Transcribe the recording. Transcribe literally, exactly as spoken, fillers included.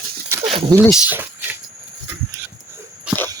Bilis.